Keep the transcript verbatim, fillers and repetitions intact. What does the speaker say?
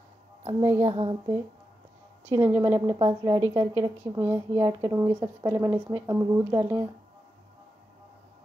अब मैं यहाँ पे चीज़ें जो मैंने अपने पास रेडी करके रखी हुई हैं ये ऐड करूँगी। सबसे पहले मैंने इसमें अमरूद डाले हैं।